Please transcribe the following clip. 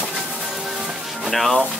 No.